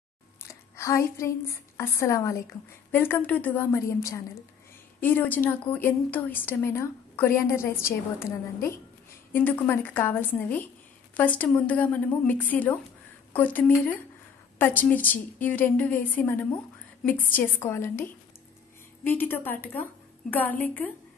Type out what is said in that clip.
Hi friends, అస్సలం అలైకుం. Welcome to Dua Mariam channel. ఈరోజు నాకు ఎంతో ఇష్టమైన కొరియాండర్ రైస్ చేయబోతున్నానండి. ఇందుకు మనకు కావాల్సినవి ఫస్ట్ ముందుగా మనము మిక్సీలో కొత్తిమీర, పచ్చిమిర్చి ఇవి రెండు వేసి మనము మిక్స్ చేసుకోవాలండి. వీటితో పాటుగా గార్లిక్,